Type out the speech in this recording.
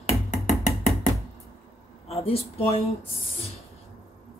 At this point,